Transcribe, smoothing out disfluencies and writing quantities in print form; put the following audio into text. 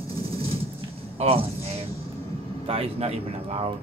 Oh no, that is not even allowed.